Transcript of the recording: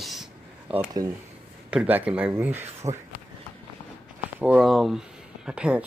Up and put it back in my room for my parents.